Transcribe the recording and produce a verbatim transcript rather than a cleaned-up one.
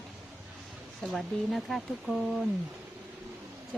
สวัสดีนะคะทุกคน